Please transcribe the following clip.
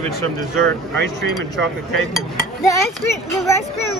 Some dessert, ice cream and chocolate cake. The ice cream.